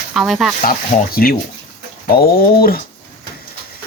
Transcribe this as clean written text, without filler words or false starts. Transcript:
เอาไหมผัก ตับห่อขี้ริ้ว โอ้